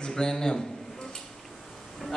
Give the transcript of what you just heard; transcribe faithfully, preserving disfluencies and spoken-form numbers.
It's brand new.